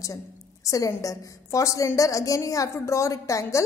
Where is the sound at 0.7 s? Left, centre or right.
Left.